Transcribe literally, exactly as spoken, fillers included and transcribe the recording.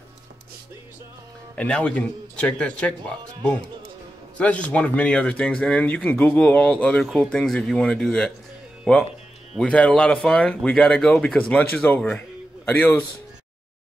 And now we can check that checkbox. Boom. So that's just one of many other things. And then you can Google all other cool things if you wanna do that. Well, we've had a lot of fun. We gotta go because lunch is over. Adios.